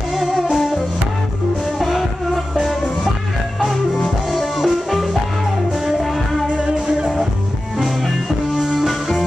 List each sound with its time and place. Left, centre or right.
0.1 s music: centre
1.8 s music: centre
6.5 s music: right
7.8 s music: centre